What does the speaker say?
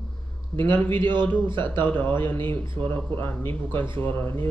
Dengan video tu Ustaz tahu dah yang ni suara Quran, ni bukan suara ni.